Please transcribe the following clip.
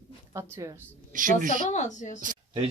Atıyoruz. Şimdi WhatsApp'a mı atıyorsun?